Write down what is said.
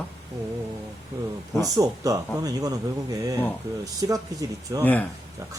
볼 수 없다. 그러면 이거는 결국에 그 시각 피질 있죠. 네. 자,